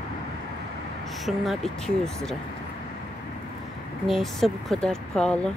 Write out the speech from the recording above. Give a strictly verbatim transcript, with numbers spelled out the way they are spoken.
Şunlar iki yüz lira. Neyse bu kadar pahalı.